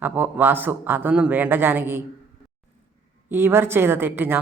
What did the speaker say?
അപ്പോൾ വാസു, അതൊന്നും വേണ്ട ജാനകി, ഇവർ ചെയ്ത തെറ്റ് ഞാൻ